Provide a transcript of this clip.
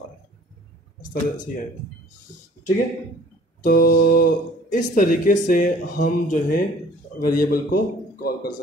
इस तरह से आएगा, ठीक है। तो इस तरीके से हम जो है वेरिएबल को कॉल कर सकते।